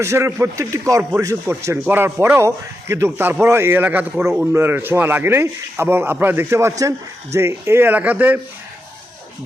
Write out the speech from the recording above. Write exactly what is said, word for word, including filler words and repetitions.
প্রত্যেকটি কর পরিশোধ করছেন, করার পরেও কিন্তু তারপরেও এই এলাকাতে কোনো উন্নয়নের ছোঁয়া লাগেনি। এবং আপনারা দেখতে পাচ্ছেন যে এই এলাকাতে।